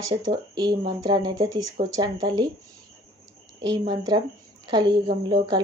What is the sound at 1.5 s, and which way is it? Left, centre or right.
Speech, right.